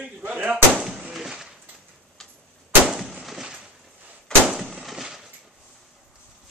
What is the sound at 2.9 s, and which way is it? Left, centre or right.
Gunshot, centre.